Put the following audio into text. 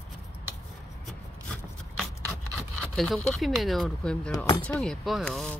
벤송 꽃피면은 우리 고객님들 엄청 예뻐요.